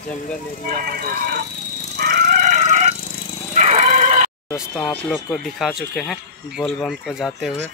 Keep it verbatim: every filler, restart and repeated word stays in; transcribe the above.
जंगल area है दोस्तों। दोस्तों आप लोग को दिखा चुके हैं बोलबम को जाते हुए।